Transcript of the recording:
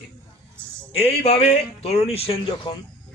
এইভাবে তরণী সেন যখন